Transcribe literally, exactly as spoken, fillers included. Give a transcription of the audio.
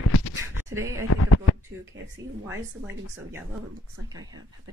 Today I think I'm going to K F C. Why is the lighting so yellow? It looks like I have hepatitis.